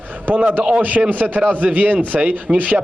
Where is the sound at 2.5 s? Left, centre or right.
Right.